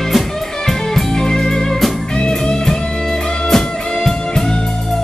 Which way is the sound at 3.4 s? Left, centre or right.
Centre.